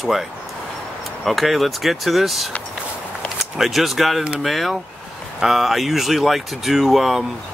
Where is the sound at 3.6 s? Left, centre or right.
Centre.